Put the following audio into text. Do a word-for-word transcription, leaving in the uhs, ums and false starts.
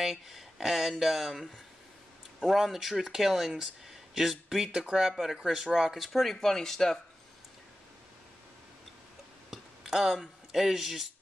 And um, Ron the Truth Killings just beat the crap out of Chris Rock. It's pretty funny stuff. Um, it is just.